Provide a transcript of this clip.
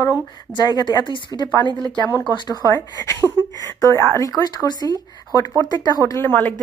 জায়গাতে এত স্পিডে পানি দিলে কেমন কষ্ট হয়। তো রিকোয়েস্ট করছি প্রত্যেকটা হোটেলের মালিকদের।